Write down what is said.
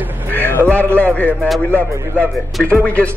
A lot of love here, man. We love it. We love it. Before we get